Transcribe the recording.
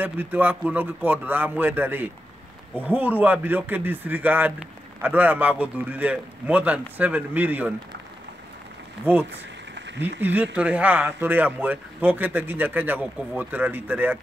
Deputy waku ona ũngĩkorwo ndũramwenda rĩ, Uhuru wambire ũkĩ disregard andũ arĩa magũthurire more than 7 million votes. Ithuĩ tũrĩ haha tũrĩ amwe twokĩte nginya Kenya gũkũvũtĩra rita rĩa.